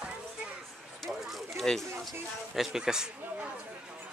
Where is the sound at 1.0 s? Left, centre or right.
Centre.